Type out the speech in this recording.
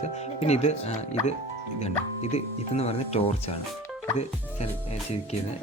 പിന്നെ ഇതുണ്ട്. ഇതെന്ന് പറയുന്നത് ടോർച്ചാണ്. ഇത് ചെക്ക് ചെയ്യുന്നത്.